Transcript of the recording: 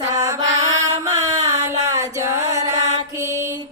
સભામાં લાજ રાખી.